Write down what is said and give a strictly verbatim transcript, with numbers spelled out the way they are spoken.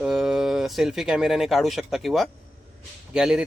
Selfie कॅमेऱ्याने काढू शकता किंवा गॅलरीत.